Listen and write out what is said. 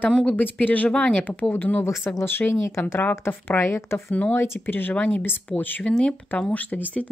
Там могут быть переживания по поводу новых соглашений, контрактов, проектов, но эти переживания беспочвенны, потому что действительно